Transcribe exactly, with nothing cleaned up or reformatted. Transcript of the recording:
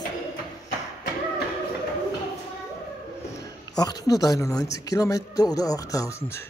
achthunderteinundneunzig Kilometer oder achttausend.